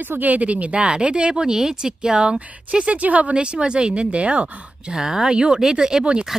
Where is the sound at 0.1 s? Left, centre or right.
Right.